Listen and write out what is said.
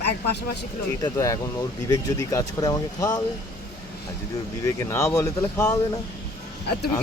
এক পাশাপাশি খেলো। এটা তো এখন ওর বিবেক যদি কাজ করে আমাকে খাওয়াবে, আর যদি ওর বিবেকে না বলে তাহলে খাওয়াবে না। আর তুমি?